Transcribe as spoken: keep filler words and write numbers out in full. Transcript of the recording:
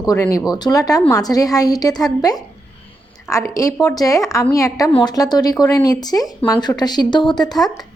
করে নিব। চুলাটা মাঝারি হাই হিটে থাকবে। আর এই পর্যায়ে আমি একটা মশলা তৈরি করে নিচ্ছি। মাংসটা সিদ্ধ হতে থাক।